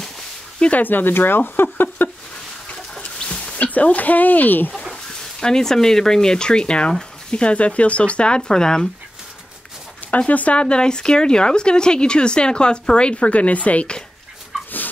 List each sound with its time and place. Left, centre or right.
0.8 s speech: left
3.0 s a sound: left
3.5 s speech: left
5.4 s speech: centre
10.1 s speech: left
14.5 s dog: centre